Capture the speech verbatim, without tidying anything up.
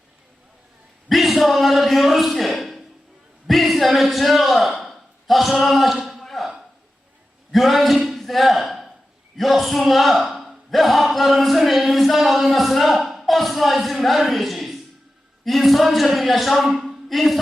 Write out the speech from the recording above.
Biz de onlara diyoruz ki, biz emekçiler olarak taşeronlaşmaya, güvencesizliğe, yoksulluğa ve haklarımızın elimizden alınmasına asla izin vermeyeceğiz. İnsanca bir yaşam, insan